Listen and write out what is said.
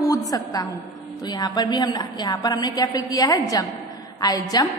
कूद सकता हूँ। तो यहाँ पर हमने क्या फिल किया है? Jump. I jump.